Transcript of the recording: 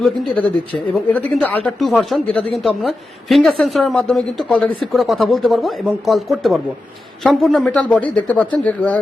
কিন্তু এটাতে দিচ্ছে। এবং এটাতে কিন্তু আলট্রা 2 ভার্সন, যেটাতে কিন্তু আমরা ফিঙ্গার সেন্সরের মাধ্যমে কিন্তু কলটা রিসিভ করে কথা বলতে পারবো এবং কল করতে পারবো। সম্পূর্ণ মেটাল বডি দেখতে পাচ্ছেন।